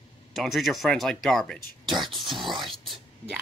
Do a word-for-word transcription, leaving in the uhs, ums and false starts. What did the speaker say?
Don't treat your friends like garbage. That's right. Yeah.